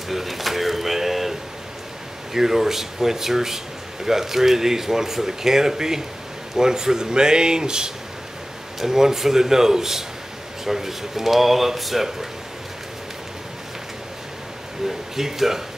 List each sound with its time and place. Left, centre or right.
0.1 s speech: centre
2.3 s speech: centre
14.9 s speech: centre